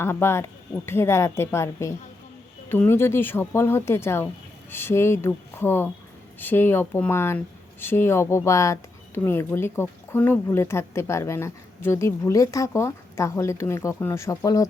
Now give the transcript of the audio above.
আবার উঠে দাঁড়াতে পারবে। তুমি যদি সফল হতে চাও, সেই দুঃখ, সেই অপমান, সেই অপবাদ তুমি এগুলি কখনো ভুলে থাকতে পারবে না। যদি ভুলে থাকো, তাহলে তুমি কখনো সফল হতে।